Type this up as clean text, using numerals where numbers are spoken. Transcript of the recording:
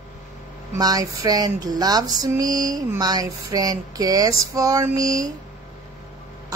My friend loves me. My friend cares for me.